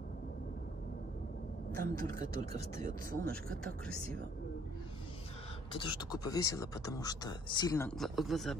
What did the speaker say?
Там только-только встает солнышко, так красиво. Вот эту штуку повесила, потому что сильно глаза.